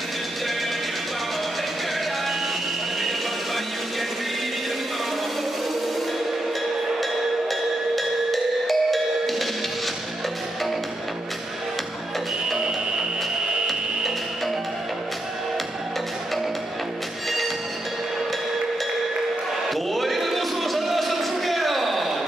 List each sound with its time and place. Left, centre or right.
7.0 s music: centre
12.5 s music: centre
19.7 s a sound: centre